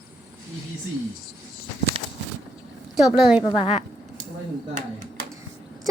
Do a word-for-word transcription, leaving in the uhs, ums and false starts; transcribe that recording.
E P สี่ จบเลยป๊าป๊า ทำไมถึงตาย